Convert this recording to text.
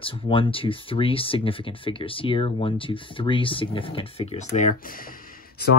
1, 2, 3 significant figures here, 1, 2, 3 significant figures there. So